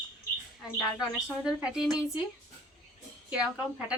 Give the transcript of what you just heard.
আমি ডালটা অনেক সময় ধরে ফেটিয়ে নিয়েছি, কীরকম ফেটা।